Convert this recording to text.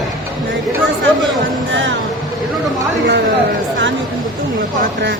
நான் இப்போ சாமி வந்தேன். உங்களை சாமி கும்பிட்டு உங்களை பார்க்குறேன்.